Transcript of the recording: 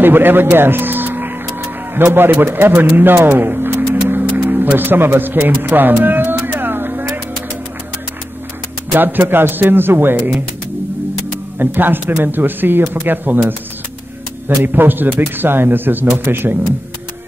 Would ever guess. Nobody would ever know where some of us came from. God took our sins away and cast them into a sea of forgetfulness. Then he posted a big sign that says, no fishing.